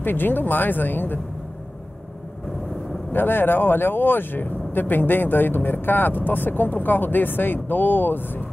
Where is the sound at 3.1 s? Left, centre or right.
Left.